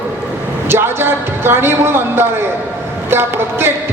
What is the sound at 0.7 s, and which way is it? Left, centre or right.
A man's voice, right.